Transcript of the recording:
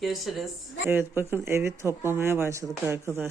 Görüşürüz. Evet, bakın evi toplamaya başladık arkadaşlar.